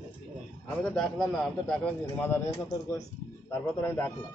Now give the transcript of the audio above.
আমি তো ডাকলাম না, আমি তো ডাকলাম কি মাদার না তোর গোশ, তারপর তোর আমি ডাকলাম।